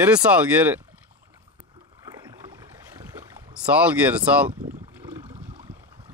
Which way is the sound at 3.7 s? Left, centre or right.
Centre.